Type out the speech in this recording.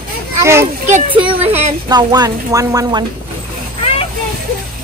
I get two of him. No, one, one, one, one.